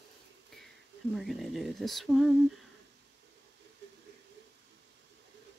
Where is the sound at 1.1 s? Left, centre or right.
Centre.